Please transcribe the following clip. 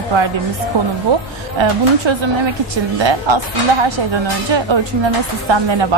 Verdiğimiz konu bu. Bunu çözümlemek için de aslında her şeyden önce ölçümleme sistemlerine